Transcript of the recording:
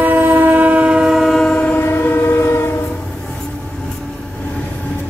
(no speech)